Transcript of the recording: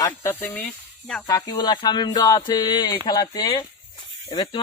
8টাতে miss. Shakibul আর শামিম আছে এই খেলাতে। এবার।